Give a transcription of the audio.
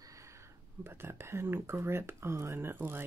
Put that pen grip on like.